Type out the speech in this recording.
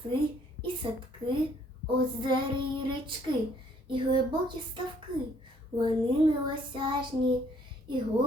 І садки, озера і річки, і глибокі ставки, ланини лосяжні, і гори.